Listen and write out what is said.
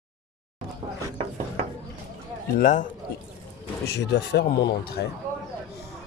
Là, je dois faire mon entrée.